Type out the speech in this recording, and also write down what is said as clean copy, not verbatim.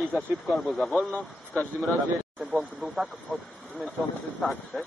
Za szybko albo za wolno. W każdym razie ten błąd był tak zmęczony, że tak szedł.